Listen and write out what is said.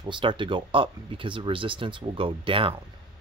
Will start to go up because the resistance will go down.